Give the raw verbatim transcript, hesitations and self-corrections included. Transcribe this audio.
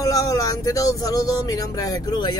Hola, hola, ante todo un saludo, mi nombre es Cruz.